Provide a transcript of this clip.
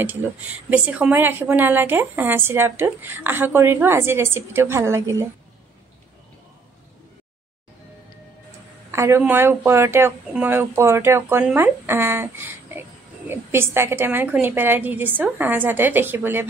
দিলোঁ। বেছি সময় ৰাখিব নালাগে চিৰাপটোত। আশা কৰিলোঁ আজি ৰেচিপিটো ভাল লাগিলে। আৰু মই ওপৰতে অকণমান পিস্তা কেইটামান খুন্দি পেলাই দি দিছোঁ, যাতে দেখিবলৈ।